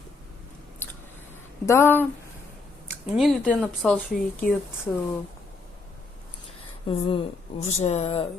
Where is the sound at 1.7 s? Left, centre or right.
Centre.